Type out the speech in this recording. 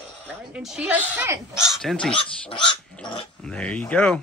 And she has 10. 10 teats. And there you go.